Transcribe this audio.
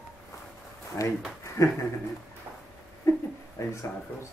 Hey. Hey, il sent pas.